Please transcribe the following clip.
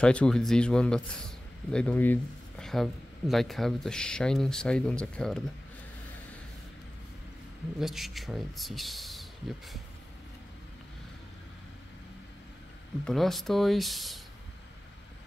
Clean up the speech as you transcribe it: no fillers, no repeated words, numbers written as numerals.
Try to with this one, but I don't really have the shining side on the card. Let's try this. Yep. Blastoise.